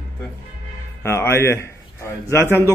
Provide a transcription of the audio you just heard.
Ha, aile. Aile. Zaten.